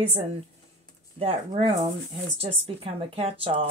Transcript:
Reason that room has just become a catch-all.